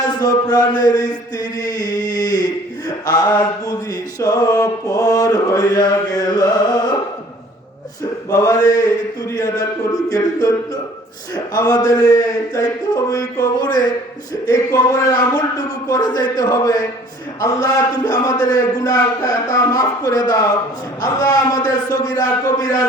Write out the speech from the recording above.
প্রাণের স্ত্রী আজ বুঝি সব পর হইয়া গেল। বাবারে, দুনিয়াটা ক্ষণিকের জন্য, আমাদের চাইতে হবে এই কবরে, এই কবরের আমলটুকু করে যাইতে হবে। আল্লাহ, তুমি আমাদের গুনাহ খাতা মাফ করে দাও। আল্লাহ, আমাদের সগীরা কবিরা।